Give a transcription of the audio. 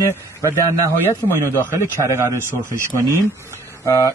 و در نهایت که ما اینو داخل کره قرار سرخش کنیم.